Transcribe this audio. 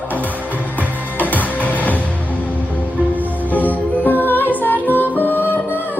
Най зерно верне.